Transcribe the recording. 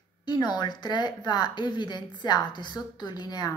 Inoltre va evidenziato e sottolineato